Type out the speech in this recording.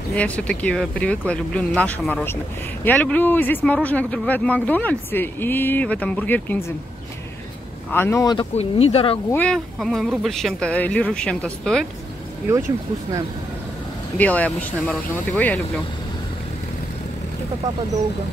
Я все-таки привыкла, люблю наше мороженое. Я люблю здесь мороженое, которое бывает в Макдональдсе и в этом Бургер Кинге. Оно такое недорогое, по-моему, рубль с чем-то, лиру с чем-то стоит. И очень вкусное. Белое обычное мороженое. Вот его я люблю. Что-то папа долго.